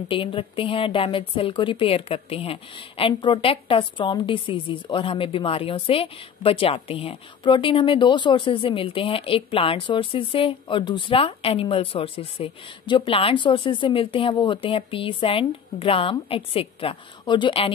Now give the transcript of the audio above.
Maintain रखते हैं, damage cell को रिपेयर करते हैं and protect us from diseases, और हमें बीमारियों से बचाते हैं। प्रोटीन हमें दो सोर्सेज से मिलते हैं, एक प्लांट सोर्सेज से और दूसरा एनिमल सोर्सेज से। जो प्लांट सोर्सेज से मिलते हैं वो होते हैं piece and gram etcetera, और जो